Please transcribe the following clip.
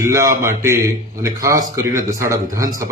જિલ્લા માટે અને ખાસ કરીને દસાડા વિધાનસભા.